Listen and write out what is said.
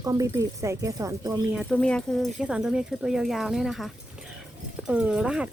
ก็บีบใส่เกสรตัวเมีย ตัวเมียคือเกสรตัวเมียคือตัวยาวๆเนี่ยนะคะ รหัส